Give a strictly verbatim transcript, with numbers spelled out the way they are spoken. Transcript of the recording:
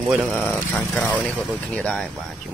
មួយនឹងខាងក្រោយនេះក៏ដូចគ្នាដែរបាទ។